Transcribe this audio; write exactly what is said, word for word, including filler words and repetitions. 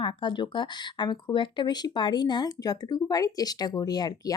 আঁকা জোকা আমি খুব একটা বেশি পারি না, যতটুকু পারি চেষ্টা করি আর কি।